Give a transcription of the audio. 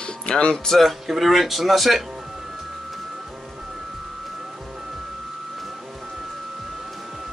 And give it a rinse, and that's it.